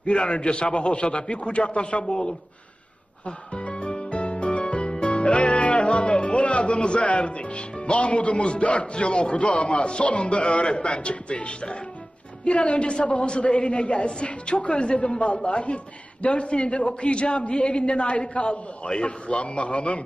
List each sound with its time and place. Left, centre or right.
0.0 s a woman's voice: left